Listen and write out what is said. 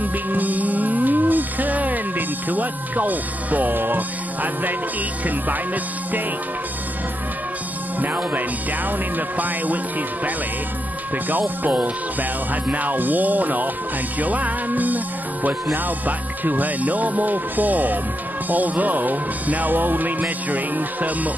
Bing, turned into a golf ball and then eaten by mistake. Now then, down in the Firewitch's belly, the golf ball spell had now worn off and Joanne was now back to her normal form, although now only measuring some